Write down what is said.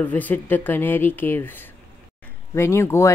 Visit the Kanheri Caves. When you go